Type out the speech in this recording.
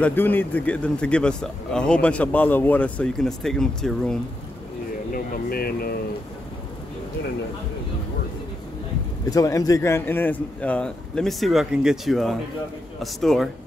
I do need to get them to give us a whole bunch of bottle of water so you can just take them up to your room. Yeah, I know my man, internet is working. It's on MJ Grant Internet. Let me see where I can get you a store.